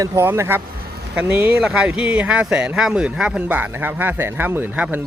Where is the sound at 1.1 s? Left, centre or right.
Centre.